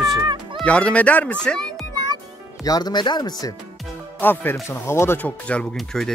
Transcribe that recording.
Yardım eder misin? Yardım eder misin? Aferin sana. Hava da çok güzel bugün köyde.